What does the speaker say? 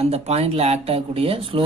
அந்த பாயிண்ட்ல ஆக்ட் ஆகக்கூடிய ஸ்லோ.